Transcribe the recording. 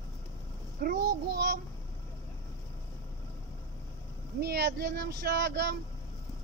Кругом. Медленным шагом.